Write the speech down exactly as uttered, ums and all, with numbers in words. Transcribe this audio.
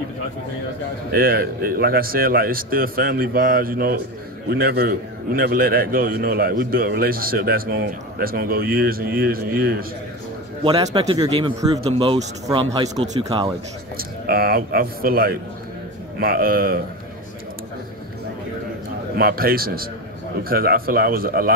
Keep in touch with any of those guys? Yeah, it, like I said, like it's still family vibes, you know. We never, we never let that go, you know. Like we built a relationship that's gonna, that's gonna go years and years and years. What aspect of your game improved the most from high school to college? Uh, I, I feel like my, uh, my patience, because I feel like I was a lot.